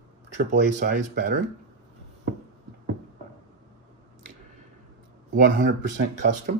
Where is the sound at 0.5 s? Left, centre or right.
Right.